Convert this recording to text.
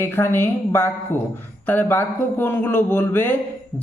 এখানে বাক্য, তাহলে বাক্য কোনগুলো বলবে?